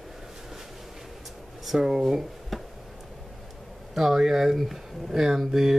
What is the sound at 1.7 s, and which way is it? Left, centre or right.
Speech, centre.